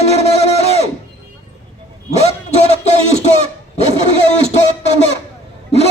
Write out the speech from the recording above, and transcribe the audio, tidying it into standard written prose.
ನಿರ್ಮಾಣ ಮಾಡಿ ಗೋವಿನ ಜೋಳಕ್ಕೆ ಇಷ್ಟು, ಹೆಸರಿಗೆ ಇಷ್ಟು ಅಂತಂದು.